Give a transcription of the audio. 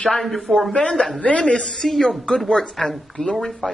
Shine before men that they may see your good works and glorify